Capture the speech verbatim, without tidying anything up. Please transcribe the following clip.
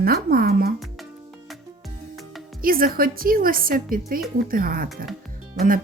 Мама. І захотілося піти у театр. Вона.